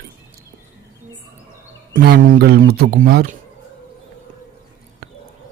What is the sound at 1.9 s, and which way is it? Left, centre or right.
Speech, right.